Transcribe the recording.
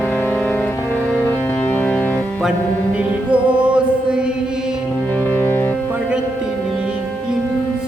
பண்ணில் ஓசை பழத்தினில்.